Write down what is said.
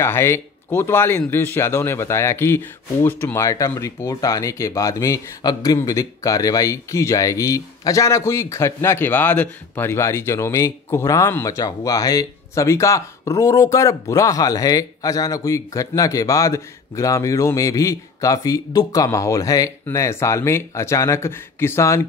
है। कोतवाल इंद्रेश यादव ने बताया कि पोस्टमार्टम रिपोर्ट आने के बाद में अग्रिम विधिक कार्रवाई की जाएगी। अचानक हुई घटना के बाद परिवारीजनों में कोहराम मचा हुआ है। सभी का रो रो कर बुरा हाल है। अचानक हुई घटना के बाद ग्रामीणों में भी काफी दुख का माहौल है। नए साल में अचानक किसान।